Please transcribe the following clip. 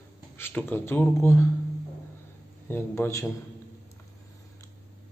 Штукатурку, як бачимо.